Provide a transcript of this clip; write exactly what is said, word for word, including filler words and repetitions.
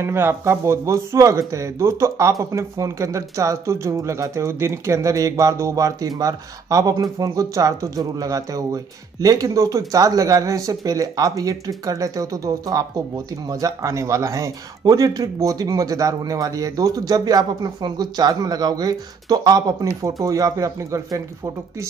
में आपका बहुत बहुत स्वागत है। दोस्तों आप अपने फ़ोन के अंदर चार्ज तो ज़रूर लगाते हो, दिन के अंदर एक बार, दो बार, तीन बार आप अपने फ़ोन को चार्ज तो ज़रूर लगाते हुए, लेकिन दोस्तों चार्ज लगाने से पहले आप ये ट्रिक कर लेते हो तो दोस्तों आपको बहुत ही मज़ा आने वाला है और ये ट्रिक बहुत ही मज़ेदार होने वाली है। दोस्तों जब भी आप अपने फ़ोन को चार्ज में लगाओगे तो आप अपनी फ़ोटो या फिर अपनी गर्लफ्रेंड की फ़ोटो किसी